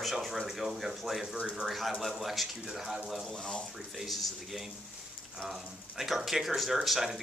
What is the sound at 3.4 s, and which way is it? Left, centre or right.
Speech, centre.